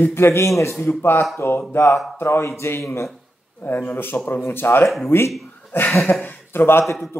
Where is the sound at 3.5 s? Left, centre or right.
Left.